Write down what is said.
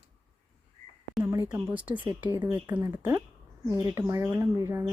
നമ്മൾ ഈ compost set ചെയ്ത് വെക്കുന്നിടത്ത് നേരിട്ട് മഴവെള്ളം വീഴാതെ.